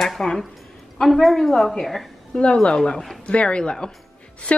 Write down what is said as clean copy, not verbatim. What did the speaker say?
Back on very low here. Low, low, low, very low. So